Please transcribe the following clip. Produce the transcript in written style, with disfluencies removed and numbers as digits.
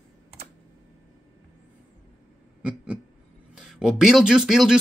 Well, Beetlejuice, Beetlejuice,